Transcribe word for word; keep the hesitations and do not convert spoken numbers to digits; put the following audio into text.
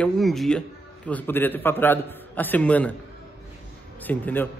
Um dia que você poderia ter faturado a semana. Você entendeu?